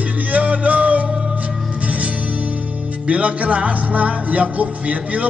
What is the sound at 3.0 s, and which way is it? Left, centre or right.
Music, right.